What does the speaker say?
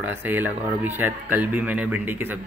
थोड़ा सा ये लगा। और अभी शायद कल भी मैंने भिंडी की सब्जी।